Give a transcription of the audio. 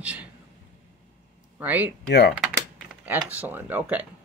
Right? Yeah. Excellent. Okay.